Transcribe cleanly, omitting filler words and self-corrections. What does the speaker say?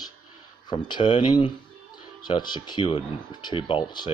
from turning, so it's secured with two bolts there.